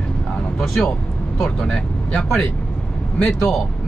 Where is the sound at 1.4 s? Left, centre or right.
Centre.